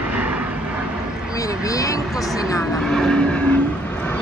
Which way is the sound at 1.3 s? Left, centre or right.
Centre.